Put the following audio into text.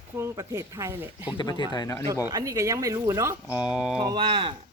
คงประเทศไทยแหละ คงจะประเทศไทยเนอะอันนี้บอก อันนี้ก็ยังไม่รู้เนาะ อ๋อ เพราะว่า